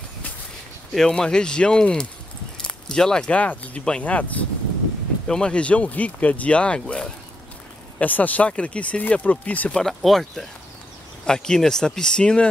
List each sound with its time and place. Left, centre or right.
0.9 s speech: centre
2.6 s a sound: centre
3.3 s speech: left
5.2 s speech: centre
5.5 s speech: left
8.0 s speech: left
9.8 s speech: centre